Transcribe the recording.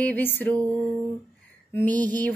विसरू. मीही.